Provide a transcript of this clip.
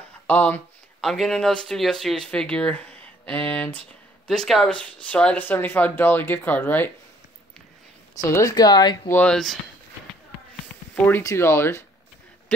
I'm getting another Studio Series figure, and this guy was, so I had a $75 gift card, right? So this guy was $42.